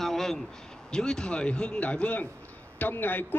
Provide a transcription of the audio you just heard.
Hào hùng dưới thời Hưng Đại Vương. Trong ngày.